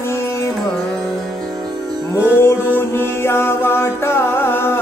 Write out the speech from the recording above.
मोडून या वाटा.